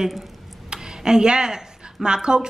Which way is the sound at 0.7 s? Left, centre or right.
Centre.